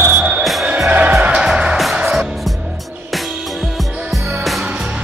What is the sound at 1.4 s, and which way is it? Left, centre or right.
Music, centre.